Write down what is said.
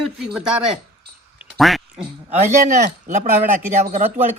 વધારે. હવે લે ને, લપડા વેડા કર્યા વગર અત્વાળ.